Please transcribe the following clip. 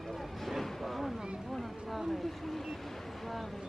Вон он плавает. Плавает.